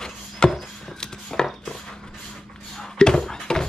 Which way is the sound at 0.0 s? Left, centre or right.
Left.